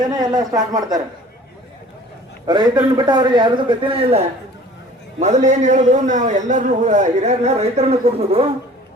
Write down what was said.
ಎಲ್ಲ ಸ್ಟಾರ್ಟ್ ಮಾಡ್ತಾರೆ. ರೈತರನ್ನ ಬಿಟ್ಟು ಅವ್ರಿಗೆ ಯಾರ್ದು ಗತಿನೇ ಇಲ್ಲ. ಮೊದಲು ಏನ್ ಹೇಳುದು, ನಾವು ಎಲ್ಲರನ್ನು ಹಿರಿಯರನ್ನ ರೈತರನ್ನ ಕೂರ್ಸುದು.